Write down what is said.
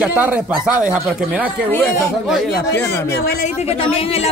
Está repasada, hija, porque mira qué gruesas son de ahí las piernas. Mi abuela dice que también el